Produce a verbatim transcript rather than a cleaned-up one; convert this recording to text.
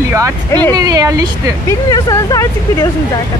Biliyor artık. Evet. Beynine yerleşti. Bilmiyorsanız da artık biliyorsunuz arkadaşlar.